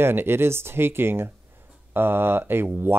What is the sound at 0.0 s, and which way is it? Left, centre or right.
Speech, right.